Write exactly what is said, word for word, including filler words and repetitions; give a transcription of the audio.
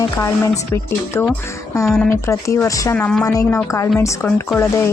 ಕಾಳು ಮೆಣಸು ಬಿಟ್ಟಿತ್ತು. ನಮಗೆ ಪ್ರತಿ ವರ್ಷ ನಮ್ಮ ಮನೆಗೆ ನಾವು ಕಾಳು ಮೆಣಸು ಕೊಂಡ್ಕೊಳ್ಳೋದೇ.